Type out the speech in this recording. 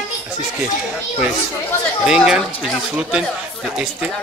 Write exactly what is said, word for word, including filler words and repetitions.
Así es que, pues, vengan y disfruten de este.